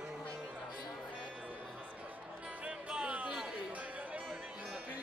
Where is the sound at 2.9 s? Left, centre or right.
Right.